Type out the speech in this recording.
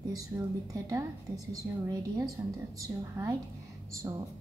This will be theta, this is your radius and that's your height. So